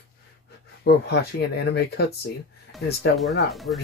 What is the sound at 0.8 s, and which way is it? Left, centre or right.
Speech, left.